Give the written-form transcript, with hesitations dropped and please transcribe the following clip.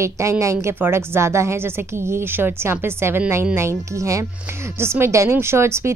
899 के प्रोडक्ट्स ज़्यादा हैं, जैसे कि ये शर्ट्स यहाँ पे 799 की हैं, जिसमें डेनिम शर्ट्स भी।